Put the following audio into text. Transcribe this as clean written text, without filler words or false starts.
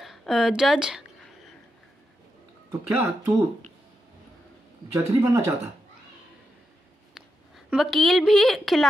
जज। तो क्या तू जज नहीं बनना चाहता? वकील भी।